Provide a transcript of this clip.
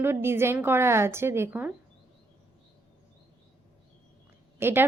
Design করা আছে দেখুন। এটার।